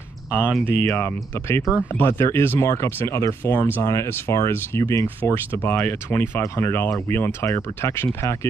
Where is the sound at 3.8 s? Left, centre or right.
Left.